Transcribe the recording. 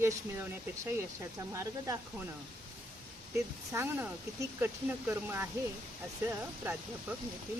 यश मिळवण्यापेक्षा यशाचा मार्ग दाखवणं, ते सांगणं किती कठीण कर्म आहे, असं प्राध्यापक नितीन.